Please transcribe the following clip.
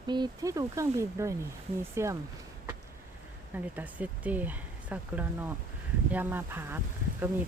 มีที่ดูเครื่องบินด้วยนี่ Museum นาริตะ City ซากุระโนะ ยามา Park ก็มี